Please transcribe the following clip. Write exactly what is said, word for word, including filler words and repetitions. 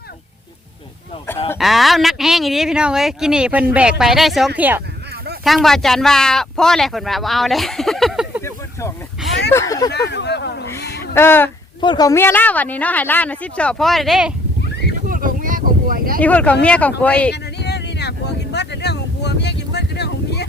อ้าวนักแห้งอีดีพี่น้องเอ้ยกินนี่เพิ่นแบกไปได้สองเที่ยว ทางบาจันว่าพ่อแหละเพิ่นว่าบ่เอาเลย เออพูดของเมียล่าวันนี้เนาะให้ล้านนะสิบสอบพ่อเลยเด้ พูดของเมียของผัวอีกได้ นี่พูดของเมียของผัวอีก อันนี้นี่นะผัวกินเบิดแต่เรื่องของผัวเมียกินเบิดก็เรื่องของเมีย